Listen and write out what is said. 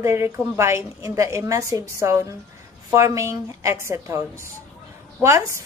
They recombine in the emissive zone, forming excitons. Once